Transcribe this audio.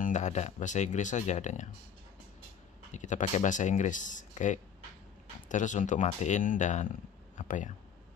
Nggak ada, bahasa Inggris saja adanya. Jadi kita pakai bahasa Inggris, oke. Terus untuk matiin dan apa ya?